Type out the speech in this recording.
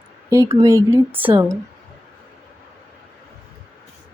एक वेगळीच चव.